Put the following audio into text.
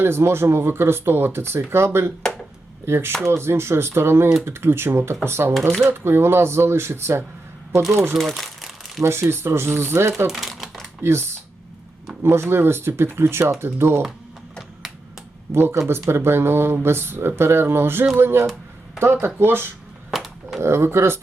Зможемо використовувати цей кабель, якщо з іншої сторони підключимо таку саму розетку, і у нас залишиться подовжувач на 6 розеток із можливістю підключати до блока безперервного живлення та також використовувати.